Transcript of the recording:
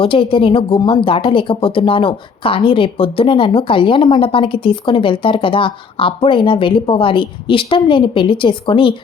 రోజైతే నేను గుమ్మం దాటలేకపోతున్నాను. కానీ రేపొద్దున నన్ను కళ్యాణ మండపానికి తీసుకొని వెళ్తారు కదా, అప్పుడైనా వెళ్ళిపోవాలి. ఇష్టం లేని పెళ్లి చేసుకొని.